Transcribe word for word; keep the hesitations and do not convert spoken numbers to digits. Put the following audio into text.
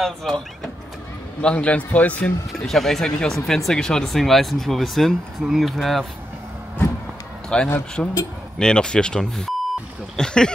Also, wir machen ein kleines Päuschen. Ich habe extra nicht aus dem Fenster geschaut, deswegen weiß ich nicht, wo wir sind. Es sind ungefähr dreieinhalb Stunden. Nee, noch vier Stunden.